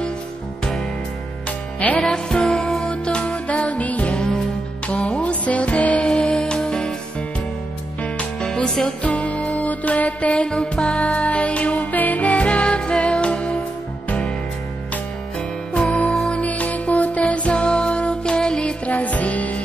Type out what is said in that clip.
Era fruto da união com o seu Deus, o seu tudo eterno Pai, o venerável, único tesouro que ele trazia.